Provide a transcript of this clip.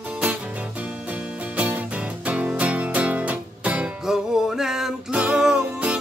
Go on and close.